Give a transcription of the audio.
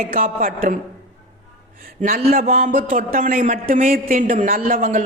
காப்பாற்றும். நல்ல பாம்பு தொட்டவனை மட்டுமே தீண்டும். நல்லவங்கள்.